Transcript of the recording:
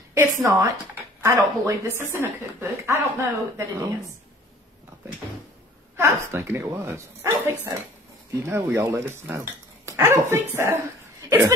It's not. I don't believe this is in a cookbook. I don't know that it is. I was thinking it was. I don't think so. If you know, y'all let us know. I don't think so. It's been